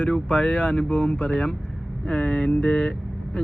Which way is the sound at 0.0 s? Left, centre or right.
Left.